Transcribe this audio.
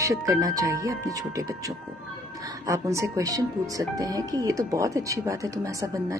करना चाहिए अपने छोटे बच्चों को। आप उनसे क्वेश्चन पूछ सकते हैं कि ये तो बहुत अच्छी बात है, तुम ऐसा बनना।